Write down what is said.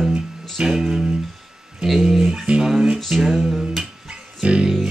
7, 8, 5, 7, 3.